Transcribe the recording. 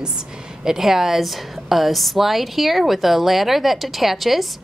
It has a slide here with a ladder that detaches.